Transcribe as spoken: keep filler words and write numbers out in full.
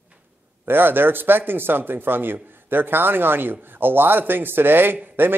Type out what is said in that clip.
They are. They're expecting something from you. They're counting on you. A lot of things today, they may